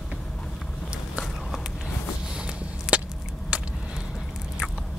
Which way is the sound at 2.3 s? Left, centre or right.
Centre.